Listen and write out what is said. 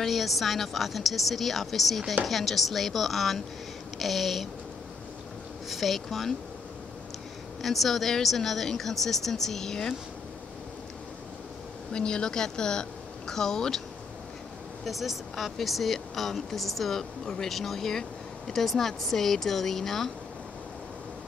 Already a sign of authenticity. Obviously, they can just label on a fake one. And so there's another inconsistency here. When you look at the code, this is obviously, this is the original here. It does not say Delina.